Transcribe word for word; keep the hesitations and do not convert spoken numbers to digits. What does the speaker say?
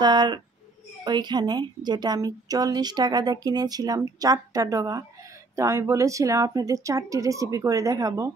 ওইখানে, যেটা আমি চল্লিশ টাকা দিয়ে কিনেছিলাম চারটা ডগা। তো আমি বলেছিলাম আপনাদের চারটি রেসিপি করে দেখাবো।